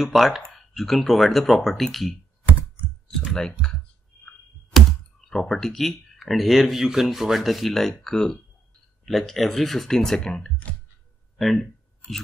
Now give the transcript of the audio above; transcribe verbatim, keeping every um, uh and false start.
Part you can provide the property key, so like property key, and here you can provide the key like uh, like every fifteen second, and you